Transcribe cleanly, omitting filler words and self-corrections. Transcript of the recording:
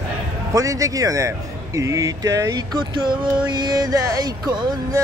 個人的にはね、言いたいことを言えないこんな。